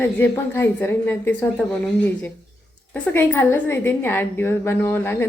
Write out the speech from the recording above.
जे पण खायचं राहील ना ते स्वतः बनवून घ्यायचे. तसं काही खाल्लंच नाही त्यांनी, 8 दिवस बनवावं लागेल.